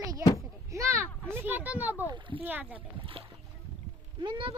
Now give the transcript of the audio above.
লেগে আছে রে। না, আমি কত নেবো? নেওয়া যাবে না। আমি নেবো।